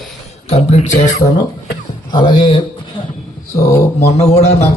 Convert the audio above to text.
Complete చేస్తాను. అలాగే so మొన్న కూడా నాకు.